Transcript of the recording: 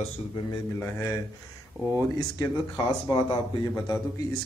10 रुपये में मिला है। और इसके अंदर ख़ास बात आपको ये बता दूं कि इस